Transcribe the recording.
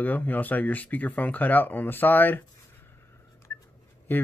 You also have your speakerphone cut out on the side. You have